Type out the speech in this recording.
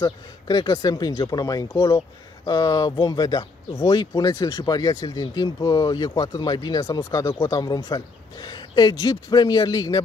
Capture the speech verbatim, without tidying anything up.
Cred că se împinge până mai încolo. Uh, vom vedea. Voi puneți-l și pariați-l din timp, uh, e cu atât mai bine să nu scadă cota în vreun fel. Egipt Premier League. Ne